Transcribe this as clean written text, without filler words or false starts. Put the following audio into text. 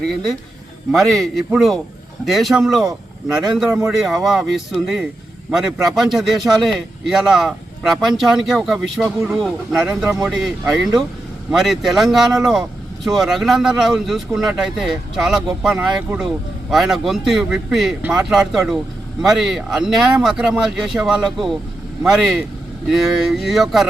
జరిగింది. మరి ఇప్పుడు దేశంలో నరేంద్ర మోడీ హవా వీస్తుంది. మరి ప్రపంచ దేశాలే ఇలా ప్రపంచానికే ఒక విశ్వగురువు నరేంద్ర మోడీ అయిండు. మరి తెలంగాణలో రఘునందన్ రావును చూసుకున్నట్టయితే చాలా గొప్ప నాయకుడు. ఆయన గొంతు విప్పి మాట్లాడతాడు. మరి అన్యాయం అక్రమాలు చేసే వాళ్లకు మరి ఈ యొక్క